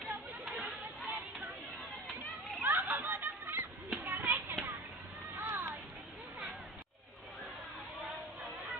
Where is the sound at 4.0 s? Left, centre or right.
Right.